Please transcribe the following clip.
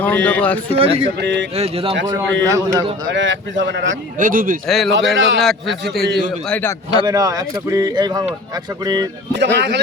দেখো 120। 120। এই যে দাম পড়বে। আরে এক পিস হবে না, রাখ। এই দু পিস। এই লোক, এই লোক না, এক পিস দিতে এই ডাক। হবে না, 120। এই ভাঙন 120।